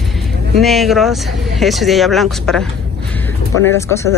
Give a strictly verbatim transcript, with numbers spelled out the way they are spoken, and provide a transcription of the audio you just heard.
Negros, esos de allá blancos para poner las cosas.